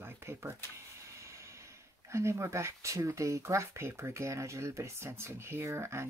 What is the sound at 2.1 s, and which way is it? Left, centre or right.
Speech, right.